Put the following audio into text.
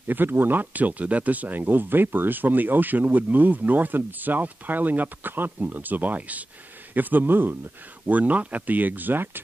If it were not tilted at this angle, vapors from the ocean would move north and south, piling up continents of ice. If the moon were not at the exact